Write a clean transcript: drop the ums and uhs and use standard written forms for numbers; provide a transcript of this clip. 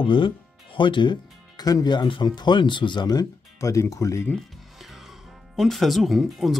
Heute können wir anfangen, Pollen zu sammeln bei dem Kollegen und versuchen, unsere